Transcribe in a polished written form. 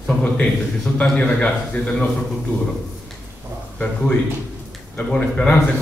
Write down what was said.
Sono contento, ci sono tanti ragazzi, siete il nostro futuro, per cui la buona speranza è.